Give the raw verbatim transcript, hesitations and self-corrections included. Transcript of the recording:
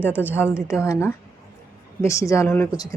এত ঝাল দিতে হয় না, বেশি ঝাল হলে কচু।